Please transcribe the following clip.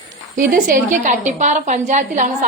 ഇത് ശരിക്കും കട്ടിപ്പാറ പഞ്ചായത്തിലാണ്.